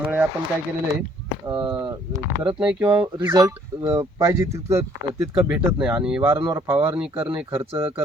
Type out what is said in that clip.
आपण काय केलेलं आहे, करत नाही किंवा रिझल्ट पाहिजे तितकं तितकं भेटत नाही आणि वारंवार फवारणी करणे, खर्च.